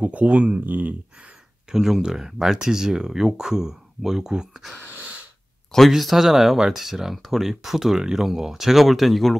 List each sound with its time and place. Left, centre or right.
0.0 s speech: right
0.7 s speech: right
1.7 s speech: centre
5.9 s speech: centre